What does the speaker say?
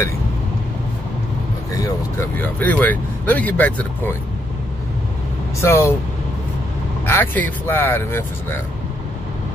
Okay, he almost cut me off. Anyway, let me get back to the point. So, I can't fly to Memphis now.